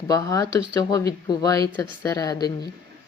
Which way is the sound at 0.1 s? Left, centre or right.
Centre.